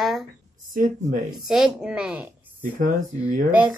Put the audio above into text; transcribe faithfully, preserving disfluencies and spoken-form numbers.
Seatmates. Seatmates. Because we are.